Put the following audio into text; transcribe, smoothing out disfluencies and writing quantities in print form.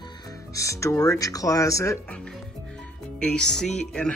Storage closet, AC and